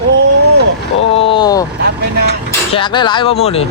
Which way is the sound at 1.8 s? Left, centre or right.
Right.